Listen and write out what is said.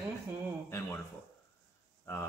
And wonderful.